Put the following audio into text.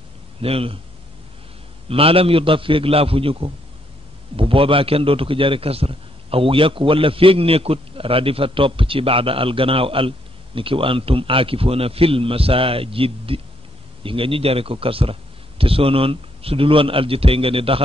Dégg nga, maalam yu daf feeg laafuñu ko, bu boobaa kenn dootu ko jare kasra. Aw yàkku wala feeg nekkut radifa topp ci baada al gannaaw al, ni ki wa antum aakifuuna fil masajid yi nga ñu jare ko kasra. Te soo noon su dul woon al ji tey nga ne daxal.